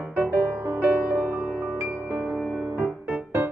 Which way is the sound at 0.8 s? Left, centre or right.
Right.